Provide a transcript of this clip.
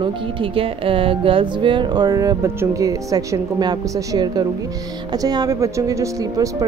की, ठीक है, गर्ल्स वेयर और बच्चों के सेक्शन को मैं आपके साथ शेयर करूँगी। अच्छा, यहाँ पे बच्चों के जो स्लीपर्स।